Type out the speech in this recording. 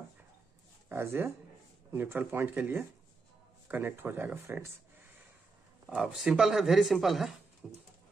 As a neutral point के लिए connect हो जाएगा फ्रेंड्स। अब सिंपल है, वेरी सिंपल है।